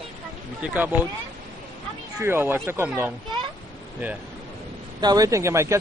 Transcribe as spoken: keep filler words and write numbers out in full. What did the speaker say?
We take about three hours to come down. Yeah. Yeah, we think you might catch.